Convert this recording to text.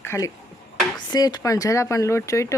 ખાલી સેજ પણ જરા પણ લોટ ચોઈટો.